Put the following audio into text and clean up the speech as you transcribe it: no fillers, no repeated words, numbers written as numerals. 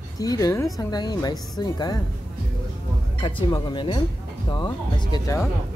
딜은 상당히 맛있으니까 같이 먹으면 더 맛있겠죠.